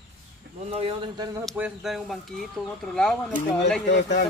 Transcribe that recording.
No, no había donde sentarse, no se podía sentar en un banquito, en otro lado, bueno, Y no todo estaba.